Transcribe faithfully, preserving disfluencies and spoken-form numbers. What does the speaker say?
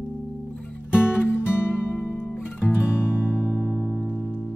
(no speech)